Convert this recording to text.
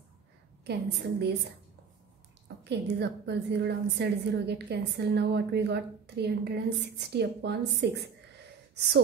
Cancel this. Okay, this upper 0 downside 0 get cancelled. Now what we got? 360 upon 6. So